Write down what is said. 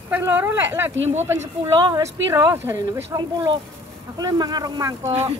Ping loro lek diimbuh ping 10 wis piro jarene wis 20. Aku le mangan rong mangkok.